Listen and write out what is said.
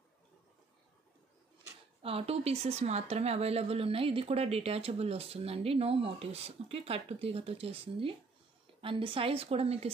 2 pieces మాత్రమే available ఉన్నాయి. ఇది కూడా డిటాచబుల్ వస్తుందండి, no motifs. Okay, కట్టు తీగతో చేస్తుంది. అండ్ సైజ్ కూడా మీకు.